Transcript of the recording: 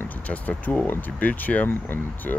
Die Tastatur und den Bildschirm und